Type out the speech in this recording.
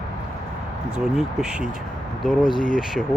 Дзвоніть, пишіть. В дорозі є ще.